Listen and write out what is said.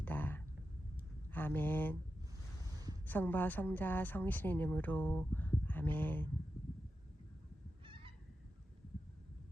아멘. 성부, 성자, 성신의 이름으로 아멘.